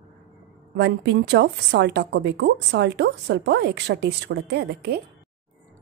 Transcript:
1 pinch of salt ಹಾಕ್ಕೋಬೇಕು. Salt ಸ್ವಲ್ಪ extra taste ಕೊಡುತ್ತೆ ಅದಕ್ಕೆ.